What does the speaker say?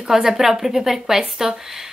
Cosa, però proprio per questo.